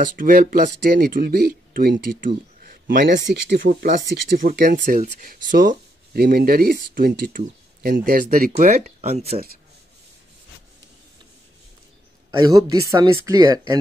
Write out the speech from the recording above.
Plus 12 plus 10, it will be 22. Minus 64 plus 64 cancels. So remainder is 22. And that's the required answer. I hope this sum is clear and